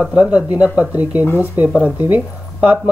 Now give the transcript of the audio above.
ಪತ್ರ ಅಂದ್ರೆ ದಿನಪತ್ರಿಕೆ, ನ್ಯೂಸ್ ಪೇಪರ್ ಅಂತೀವಿ. ಆತ್ಮ.